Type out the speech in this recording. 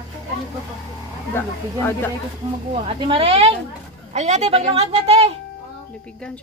Ate Maring! Alin ate, paglungag na te. Lipigan.